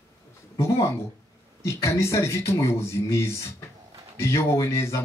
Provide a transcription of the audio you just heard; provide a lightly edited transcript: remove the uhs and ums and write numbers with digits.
Ni ukuvuga ngo ikanisa rifite umuyobozi mwiza, riyobowe neza.